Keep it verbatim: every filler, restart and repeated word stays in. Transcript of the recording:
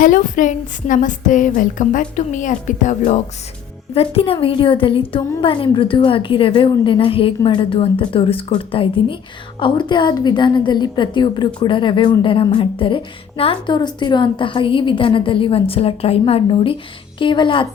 Hello friends, ನಮಸ್ತೆ. Welcome back to me Arpita vlogs. ಇವತ್ತಿನ ವಿಡಿಯೋದಲ್ಲಿ ತುಂಬಾ ಮೃದುವಾಗಿ ರವೆ ಉಂಡೆನ ಹೇಗೆ ಮಾಡೋದು ಅಂತ ತೋರಿಸ್ಕೊಡ್ತಾ ಇದ್ದೀನಿ. ಅವ್ರದ್ದೇ ಆದ ವಿಧಾನದಲ್ಲಿ ಪ್ರತಿಯೊಬ್ಬರು ಕೂಡ ರವೆ ಉಂಡೆನ ಮಾಡ್ತಾರೆ. ನಾನು ತೋರಿಸ್ತಿರೋ ಅಂತಹ ಈ ವಿಧಾನದಲ್ಲಿ ಒಂದ್ಸಲ ಟ್ರೈ ಮಾಡಿ ನೋಡಿ. ಕೇವಲ.